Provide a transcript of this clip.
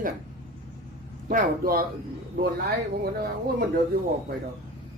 กัน มาโดนไล่ผมก็ว่าโอ้ยมันเดี๋ยวจะบอกไปดอก